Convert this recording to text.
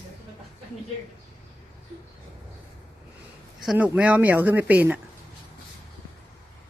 สนุกไหมว่าเหมียวขึ้นไปปีนอะ